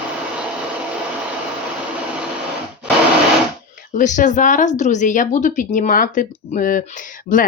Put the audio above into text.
Лише зараз, друзі, я буду піднімати блендер.